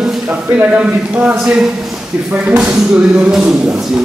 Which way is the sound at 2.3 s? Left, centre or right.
Centre.